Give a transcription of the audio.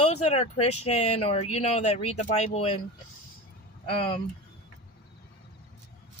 Those that are Christian or, you know, that read the Bible and